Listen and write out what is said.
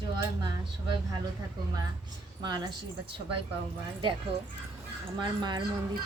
জয় মা, সবাই ভালো থাকো মা, মার আশীর্বাদ সবাই পাও মা। দেখো আমার মার মন্দির।